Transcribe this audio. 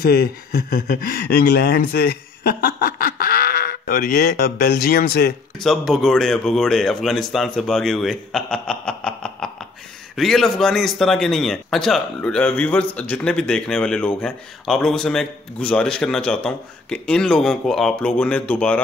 से, इंग्लैंड से और ये बेल्जियम से, सब भगोड़े हैं, भगोड़े, अफगानिस्तान से भागे हुए। रियल अफगानी इस तरह के नहीं है। अच्छा व्यूवर्स, जितने भी देखने वाले लोग हैं, आप लोगों से मैं एक गुजारिश करना चाहता हूं कि इन लोगों को आप लोगों ने दोबारा।